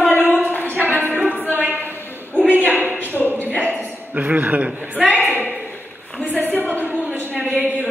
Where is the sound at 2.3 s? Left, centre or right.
Right.